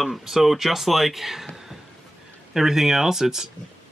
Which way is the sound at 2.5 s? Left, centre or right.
Centre.